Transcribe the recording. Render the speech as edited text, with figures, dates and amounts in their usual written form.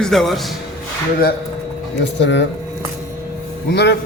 De var. Şöyle gösterelim. Bunlar hep